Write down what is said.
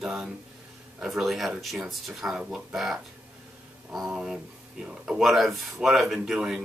Done, I've really had a chance to kind of look back on, you know, what I've been doing.